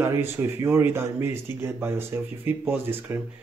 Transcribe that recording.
So if you wan read am, you may still get by yourself. You fit pause the screen.